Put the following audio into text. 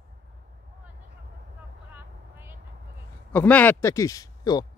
Akkor mehettek is. Jó.